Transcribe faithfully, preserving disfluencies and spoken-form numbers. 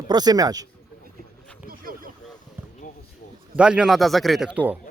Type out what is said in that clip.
Проси м'яч. Дальню треба закрити. Хто?